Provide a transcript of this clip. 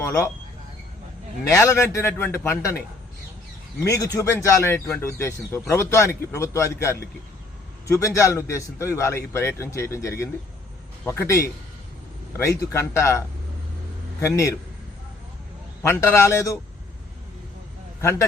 నేలనంటినటువంటి పంటని మీకు చూపించాలనేటువంటి ఉద్దేశంతో, ప్రభుత్వానికి, ప్రభుత్వ అధికారులకి చూపించాలనే ఉద్దేశంతో ఇవాళ ఈ పర్యటన చేయడం జరిగింది. ఒకటి, రైతు కంట కన్నీరు, పంట రాలేదు, కంట.